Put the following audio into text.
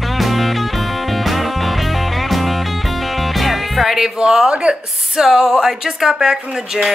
Happy Friday vlog. So I just got back from the gym.